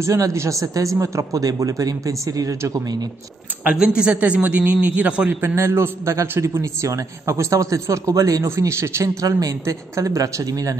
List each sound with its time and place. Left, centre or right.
0.0 s speech: right
2.7 s speech: right
3.7 s a man's voice: centre
5.3 s a man's voice: right
5.6 s a man's voice: right
8.5 s speech: right